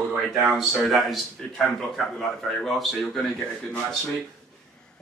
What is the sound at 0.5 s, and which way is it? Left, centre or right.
A man's voice, centre.